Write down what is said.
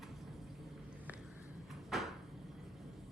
(no speech)